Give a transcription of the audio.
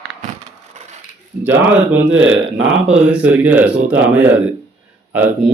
ஜாதகத்துக்கு வந்து 40 வயசு வரைக்கும் சொத்து அமையாது. அதுக்கு.